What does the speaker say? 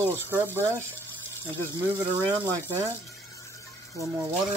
Little scrub brush and just move it around like that. A little more water.